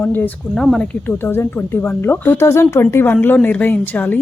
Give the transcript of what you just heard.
చేసుకున్న మనకి 2021లో నిర్వహించాలి.